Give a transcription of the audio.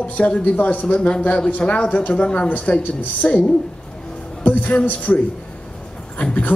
She had a device that went round there which allowed her to run around the stage and sing, both hands free. And because